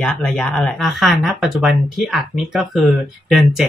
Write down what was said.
ระยะอะไร ราคาณปัจจุบันที่อัดนี่ก็คือเดือน 7